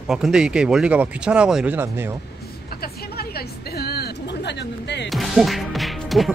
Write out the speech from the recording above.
아, 근데 이게 원리가 막 귀찮아하거나 이러진 않네요. 아까 세 마리가 있을 때는 도망 다녔는데. 오!